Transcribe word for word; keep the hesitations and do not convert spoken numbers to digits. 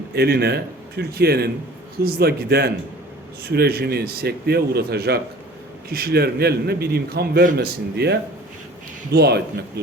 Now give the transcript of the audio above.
Eline Türkiye'nin hızla giden sürecini sekteye uğratacak kişilerin eline bir imkan vermesin diye dua etmek.